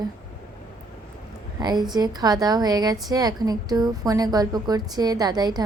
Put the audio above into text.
আর এই যে খাওয়া দাওয়া হয়ে গেছে, এখন একটু ফোনে গল্প করছে দাদাই।